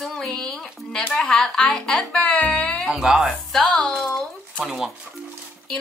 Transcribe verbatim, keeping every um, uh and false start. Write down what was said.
Doing Never Have I Ever. Oh God. So twenty-one. You